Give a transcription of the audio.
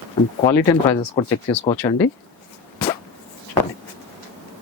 And quality and prices కూడా check చేసుకోవచ్చు అండి. చూడండి.